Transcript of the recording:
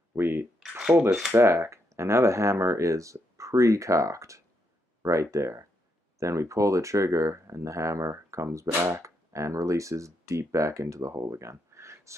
We pull this back, and now the hammer is pre-cocked right there. Then we pull the trigger, and the hammer comes back and releases deep back into the hole again.